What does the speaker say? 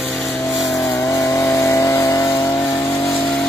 (no speech)